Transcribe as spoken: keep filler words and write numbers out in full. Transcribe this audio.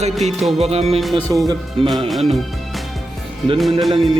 Kay Tito, baka may masugat, ma, ano. Doon mo na lang.